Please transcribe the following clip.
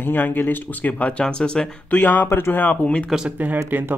नहीं आएंगे लिस्ट, उसके बाद चांसेस है। तो यहाँ पर जो है आप उम्मीद कर सकते हैं 10th।